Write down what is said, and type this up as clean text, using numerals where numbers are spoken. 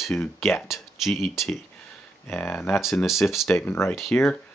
To get, G-E-T. And that's in this if statement right here.